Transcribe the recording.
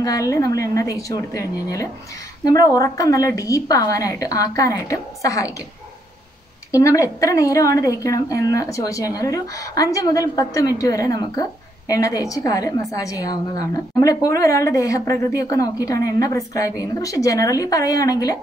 കാലിൽ നമ്മൾ എണ്ണ തേച്ച് കൊടുത്തു കഴിഞ്ഞ് കഴിഞ്ഞാൽ നമ്മുടെ ഉറക്കം നല്ല ഡീപ്പ് ആക്കാനായിട്ടും സഹായിക്കും. ഇനി നമ്മൾ എത്ര നേരമാണ് തേക്കണം എന്ന് ചോദിച്ചു കഴിഞ്ഞാൽ ഒരു 5 മുതൽ 10 മിനിറ്റ് വരെ നമുക്ക് എണ്ണ തേച്ച് കാല് മസാജ് ചെയ്യാവുന്നതാണ്. നമ്മളെപ്പോഴും ഒരാളുടെ ദേഹപ്രകൃതിയൊക്കെ നോക്കിയിട്ടാണ് എണ്ണ പ്രിസ്ക്രൈബ് ചെയ്യുന്നത്. പക്ഷെ ജനറലി പറയുകയാണെങ്കിൽ